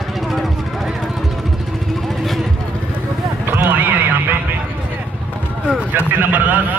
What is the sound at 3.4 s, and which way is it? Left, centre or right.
Horse, right.